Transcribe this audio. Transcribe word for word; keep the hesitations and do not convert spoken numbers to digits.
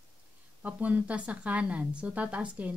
Papunta sa kanan. So, tataas kayo.